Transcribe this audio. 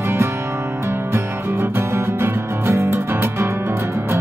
(no speech)